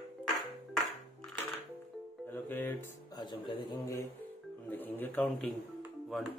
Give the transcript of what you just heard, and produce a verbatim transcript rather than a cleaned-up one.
Hello kids, आज हम क्या देखेंगे? हम देखेंगे काउंटिंग वन।